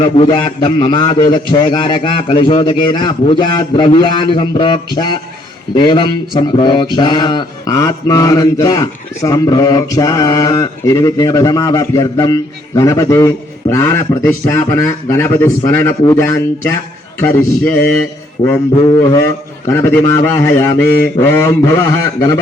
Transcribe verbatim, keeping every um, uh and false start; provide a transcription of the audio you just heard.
పూజార్థం మమాదోదక్షయకారక కలశోదకేన పూజా ద్రవ్యాన్ని సంప్రోక్ష దేవం సంప్రోక్ష ఆత్మానం చ సంప్రోక్ష. నిర్విఘ్నే సమావాప్యర్థం గణపతి ప్రాణ ప్రతిష్టాపన గణపతి స్మరణ పూజాంచ కరిష్యే. ఓం భూః గణపతిమావాహయామి. ఓం భువః గణప.